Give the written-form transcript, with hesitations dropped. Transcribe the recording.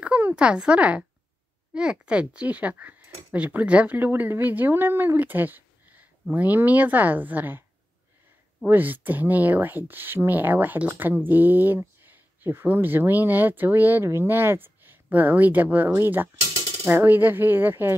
لكم تاع الزرع ياك تاع الدشيشه، واش قلتها في الأول الفيديو ولا ما قلتهاش؟ المهم هي تاع الزرع. وزدت هنايا واحد الشميعه، واحد القنديل، شوفوا مزوينات ويا البنات، بعويده بعويده بعويده فيها.